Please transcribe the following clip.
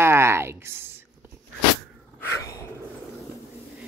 Bags.